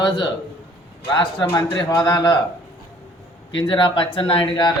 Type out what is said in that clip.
రోజు రాష్ట్ర మంత్రి హోదాలో కింజరాపు అచ్చెన్నాయుడు గారు.